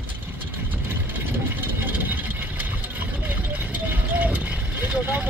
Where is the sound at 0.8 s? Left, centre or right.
Right.